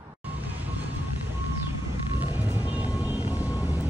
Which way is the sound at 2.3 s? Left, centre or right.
Right.